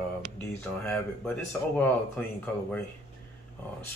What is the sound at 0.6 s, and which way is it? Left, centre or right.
Speech, centre.